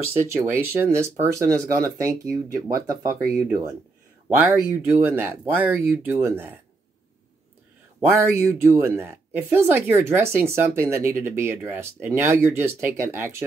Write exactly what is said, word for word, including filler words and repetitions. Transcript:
Situation, this person is gonna think you, what the fuck are you doing? Why are you doing that? Why are you doing that? Why are you doing that? It feels like you're addressing something that needed to be addressed, and now you're just taking action.